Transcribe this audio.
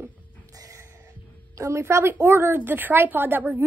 We probably ordered the tripod that we're